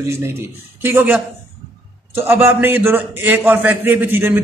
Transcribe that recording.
नहीं थी। ठीक हो गया। तो अब आपने ये दोनों एक ऑल्फैक्टरी एपिथेलियम भी।